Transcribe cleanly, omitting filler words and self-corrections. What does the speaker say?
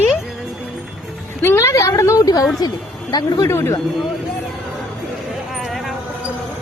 നിങ്ങളത് അവിടെ നിന്ന് ഓടി വാ, ഓടിച്ചല്ലേ, അങ്ങോട്ട് പോയിട്ട് ഓടി വാ.